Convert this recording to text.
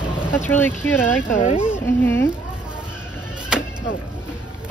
That's really cute. I like those. Right? Mm-hmm. Oh.